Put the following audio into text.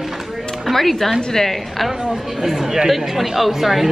I'm already done today. I don't know. Like 20, oh, sorry.